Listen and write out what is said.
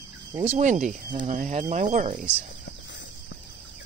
It was windy, and I had my worries.